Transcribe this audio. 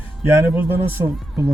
Yani burada nasıl kullanılıyor?